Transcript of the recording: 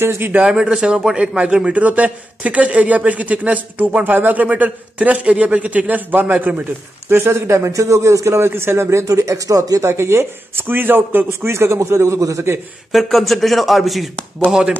इसकी diameter 7.8 micrometer होता है। थिकेस्ट एरिया पे इसकी thickness 2.5 micrometer, thinnest area पे इसकी थिकनेस 1 माइक्रोमीटर। तो इस तरह की डायमेंशन हो गई। उसके अलावा इसकी सेल मेम्ब्रेन थोड़ी एक्स्ट्रा होती है ताकि ये स्क्वीज करके मुख्तलिफ जगहों से गुजर सके। फिर concentration of RBC बहुत।